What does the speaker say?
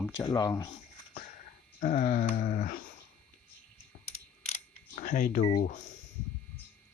จะลอง ให้ดู